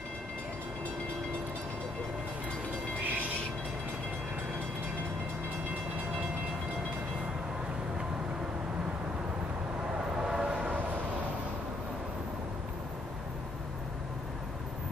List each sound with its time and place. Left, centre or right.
10.1 s train: centre